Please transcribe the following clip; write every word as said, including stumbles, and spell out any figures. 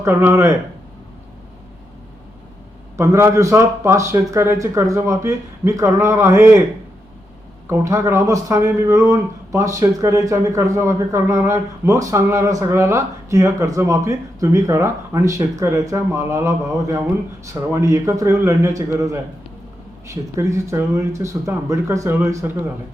करणार आहे. पंधरा दिवसात पाच शेतकऱ्याची कर्जमाफी मी करणार आहे. कवठा ग्रामस्थाने मी मिळून पाच शेतकऱ्याची आम्ही कर्जमाफी करणार आहे. मग सांगणार आहे सगळ्याला की ह्या कर्जमाफी तुम्ही करा आणि शेतकऱ्याच्या मालाला भाव द्या म्हणून सर्वांनी एकत्र येऊन लढण्याची गरज आहे. शेतकरीची चळवळीचे सुद्धा आंबेडकर चळवळीसारखं झालं आहे.